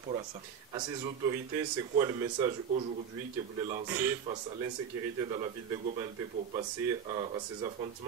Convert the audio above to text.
Rapport à ça. À ces autorités, c'est quoi le message aujourd'hui que vous voulez lancer face à l'insécurité dans la ville de Goma, un peu pour passer à ces affrontements?